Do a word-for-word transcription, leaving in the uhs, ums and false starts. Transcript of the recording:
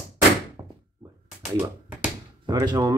Bueno, ahí va. Ahora ya.